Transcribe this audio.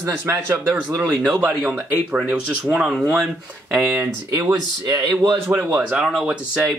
In this matchup, there was literally nobody on the apron. It was just one-on-one, and it was what it was. I don't know what to say.